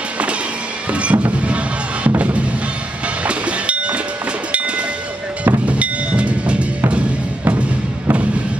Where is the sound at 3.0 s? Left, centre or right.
Right.